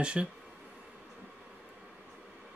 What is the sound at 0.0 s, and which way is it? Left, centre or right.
Speech, centre.